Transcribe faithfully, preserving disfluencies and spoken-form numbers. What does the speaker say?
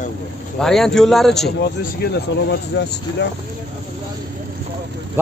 Variant yo'llari-chi? Bosishga salomatsiz chiqdinglar.